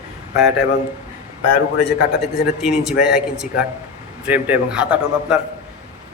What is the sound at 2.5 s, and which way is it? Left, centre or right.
Speech, centre.